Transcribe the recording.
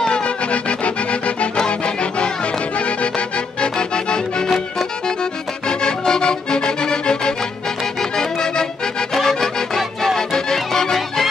(no speech)